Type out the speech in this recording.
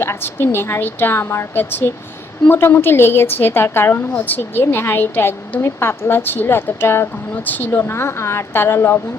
আজকে নেহারিটা আমার কাছে মোটামুটি লেগেছে। তার কারণ হচ্ছে গিয়ে নেহারিটা একদমই পাতলা ছিল, এতটা ঘন ছিল না। আর তারা লবণ